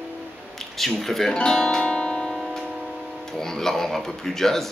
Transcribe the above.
Si vous préférez, pour la rendre un peu plus jazz.